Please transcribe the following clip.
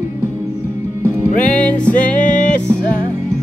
Prinsesa.